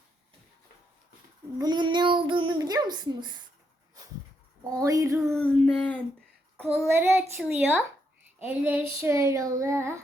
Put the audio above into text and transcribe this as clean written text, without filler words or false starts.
Bunun ne olduğunu biliyor musunuz? Iron Man. Kolları açılıyor. Elleri şöyle oluyor.